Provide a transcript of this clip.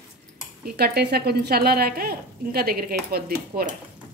ఈ కట్టేసాక కొంచెం చల్లారాక ఇంకా దగ్గరికి అయిపోద్ది కూర.